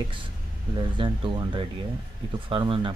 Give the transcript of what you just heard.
X less than 200ಗೆ ಇದು formula.